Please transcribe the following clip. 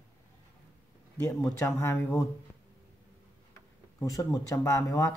Điện 120V, công suất 130W.